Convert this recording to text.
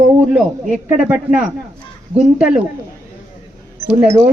కోవూరులో ఎక్కడ పట్టినా గుంతలు ఉన్న రోడ్డు.